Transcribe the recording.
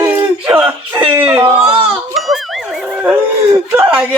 সত্যি তোরা কি?